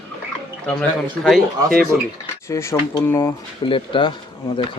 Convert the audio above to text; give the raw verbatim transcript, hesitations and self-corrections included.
তো আমরা এখন খাই, খেয়ে বলি। সে সম্পূর্ণ প্লেটটা আমাদের।